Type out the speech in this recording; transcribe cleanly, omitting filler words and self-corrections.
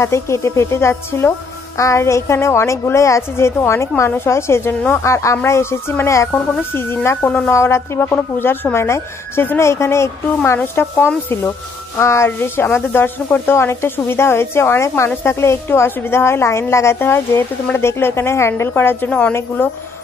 হাতে কেটে ফেটে যাচ্ছিল। আর এখানে অনেকগুলোই আছে, যেহেতু অনেক মানুষ হয় সেজন্য। আর আমরা এসেছি মানে এখন কোনো সিজন না, কোনো নবরাত্রি বা কোনো পূজার সময় নাই, সেজন্য এখানে একটু মানুষটা কম ছিল। আর আমাদের দর্শন করতেও অনেকটা সুবিধা হয়েছে। অনেক মানুষ থাকলে একটু অসুবিধা হয়, লাইন লাগাতে হয়। যেহেতু তোমরা দেখলে এখানে হ্যান্ডেল করার জন্য অনেকগুলো।